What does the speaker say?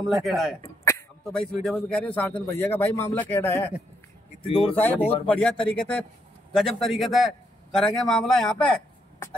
मामला केड़ा है। हम तो भाई इस वीडियो में भी कह रहे हैं सार्जन भैया का भाई मामला केड़ा है, इतनी दूर से आए, बहुत बढ़िया तरीके से गजब तरीके से करेंगे मामला यहाँ पे।